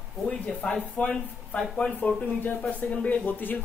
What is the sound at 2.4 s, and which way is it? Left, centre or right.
Speech, left.